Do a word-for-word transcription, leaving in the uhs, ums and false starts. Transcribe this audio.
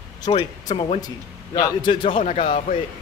所以什么问题？要这之后那个会。